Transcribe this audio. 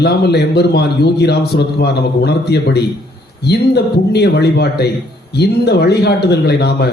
இல்லாமல் எம்பெருமான் யோகி ராம் சுரத்குமார் நமக்கு உணர்த்தியபடி இந்த புண்ணிய வழிபாட்டை, இந்த வழிகாட்டுதல்களை நாம